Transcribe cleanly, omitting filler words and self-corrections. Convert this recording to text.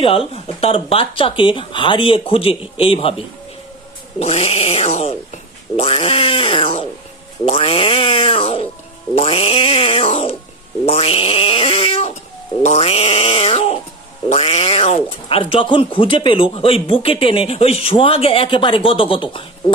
বিড়াল তার বাচ্চাকে হারিয়ে খোঁজে এইভাবে। আর যখন খুঁজে পেল ওই বুকে টেনে ওই সোহাগে একেবারে গদগদ।